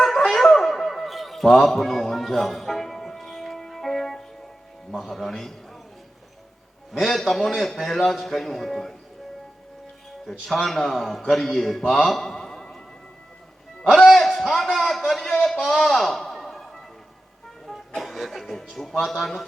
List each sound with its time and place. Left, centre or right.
0.3 s music: centre
4.9 s a man's voice: centre
6.9 s a man's voice: centre
10.2 s a man's voice: centre
11.9 s a sound: centre
14.2 s a sound: centre
17.7 s a man's voice: centre